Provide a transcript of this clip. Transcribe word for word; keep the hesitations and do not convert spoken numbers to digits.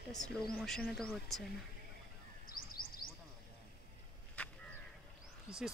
এটা স্লো মোশনে তো হচ্ছে না। কিসের?